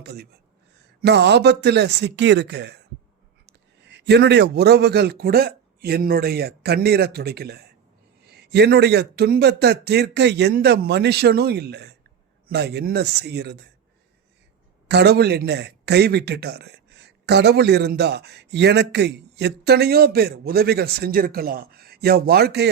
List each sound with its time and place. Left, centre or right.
0.0 s a man's voice: right
14.8 s speech: right